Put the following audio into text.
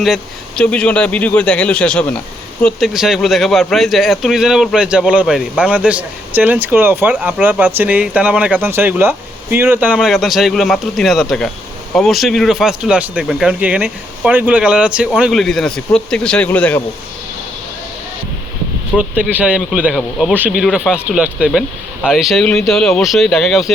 রাত 24 ঘন্টা ভিডিও করে দেখালেও শেষ হবে না। প্রত্যেকটা শাড়িগুলো দেখাবো। আর প্রাইস এত রিজনেবল প্রাইস যা বলার বাইরে। বাংলাদেশ চ্যালেঞ্জ করা অফার আপনারা পাচ্ছেন এই তানাবানা কাতান শাড়িগুলো, পিওরের তানাবানা কাতান শাড়িগুলো মাত্র 3000 টাকা। অবশ্যই ভিডিওটা ফার্স্ট টু লাস্টে দেখবেন, কারণ কি এখানে অনেকগুলো কালার আছে, অনেকগুলো ডিজাইন আছে। প্রত্যেকটা শাড়ি খুলে দেখাবো, প্রত্যেকটা শাড়ি আমি খুলে দেখাবো। অবশ্যই ভিডিওটা first to last দেখবেন। আর এই শাড়িগুলো নিতে হলে অবশ্যই ঢাকা গাউসিয়া।